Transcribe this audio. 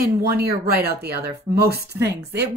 In one ear, right out the other, most things. It